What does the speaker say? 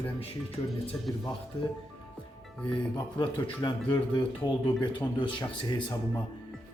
Eləmişik, gör neçə bir vaxtdır. Bax bura tökülən qırdır, toldur, betondur öz şəxsi hesabıma.